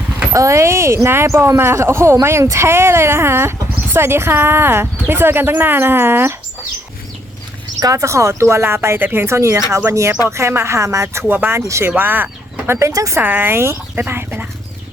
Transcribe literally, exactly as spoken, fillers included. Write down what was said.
เอ้ย นายปอมาค่ะโอ้โห มาอย่างเท่เลยนะคะ สวัสดีค่ะ ไม่เจอกันตั้งนานนะคะ ก็จะขอตัวลาไปแต่เพียงเท่านี้นะคะ วันนี้ปอแค่มาพามาทัวร์บ้านเฉยๆว่า มันเป็นจังไสบ๊ายบายไปละ